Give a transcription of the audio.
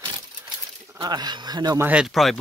I know my head's probably